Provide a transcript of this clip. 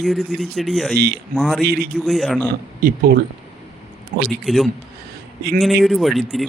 വലിയൊരു തിരിച്ചടിയായി മാറിയിരിക്കുകയാണ് ഇപ്പോൾ. ഒരിക്കലും ഇങ്ങനെയൊരു വഴിത്തിരിവ്.